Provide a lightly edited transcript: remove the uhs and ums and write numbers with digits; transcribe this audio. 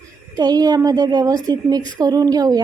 तेही यामध्ये व्यवस्थित मिक्स करून घेऊया.